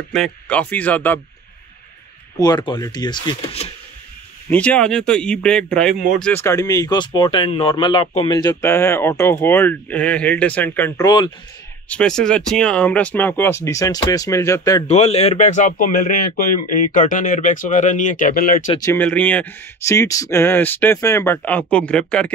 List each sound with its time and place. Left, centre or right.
0.1 s speech: centre
2.4 s speech: centre
4.5 s speech: centre
11.9 s speech: centre; by 18.6 s left
18.7 s speech: centre